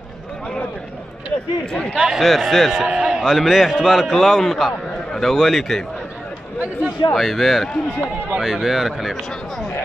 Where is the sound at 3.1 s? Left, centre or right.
Centre.